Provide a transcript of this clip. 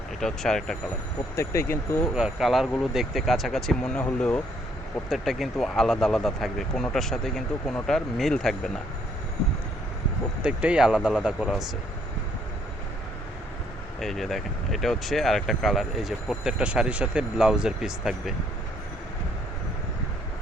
এটা হচ্ছে আরেকটা কালার। প্রত্যেকটাই কিন্তু কালারগুলো দেখতে কাছাকাছি মনে হলেও প্রত্যেকটা কিন্তু আলাদা আলাদা থাকবে, কোনোটার সাথে কিন্তু কোনোটার মিল থাকবে না, প্রত্যেকটাই আলাদা আলাদা করা আছে। এই যে দেখেন, এটা হচ্ছে আরেকটা কালার। এই যে প্রত্যেকটা শাড়ির সাথে ব্লাউজের পিস থাকবে।